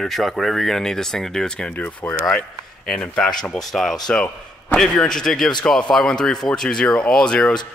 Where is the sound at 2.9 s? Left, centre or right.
Centre.